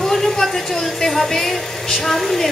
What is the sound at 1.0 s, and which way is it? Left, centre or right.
A woman's voice, centre.